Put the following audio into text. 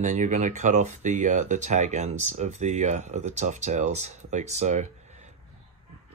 And then you're going to cut off the tag ends of the Tufftails, like so.